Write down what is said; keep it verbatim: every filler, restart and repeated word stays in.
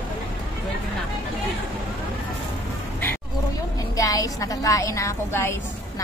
Pwede na. Siguro yun. And guys, nakakain na ako, guys.